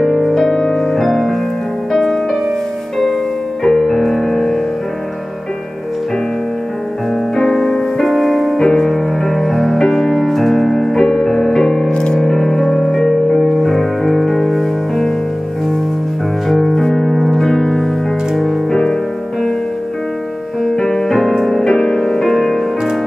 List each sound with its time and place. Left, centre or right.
0.0 s music: centre
0.3 s music: centre
3.6 s music: centre
7.3 s music: centre
11.9 s music: centre
12.2 s music: centre
16.4 s music: centre
20.6 s music: centre